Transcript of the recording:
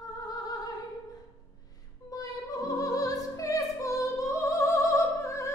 My most peaceful moment.